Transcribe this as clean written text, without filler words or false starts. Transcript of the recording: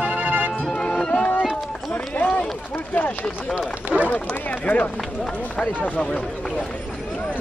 Care-i șafa, băi?